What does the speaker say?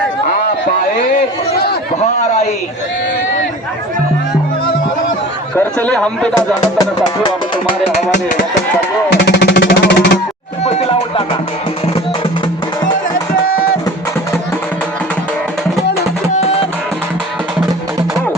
आप आए बाहर आई. कर चले हम फिदा जाना साथियों, अब तुम्हारे हवाले वतन साथियों. पैसे लावून टाका. हो.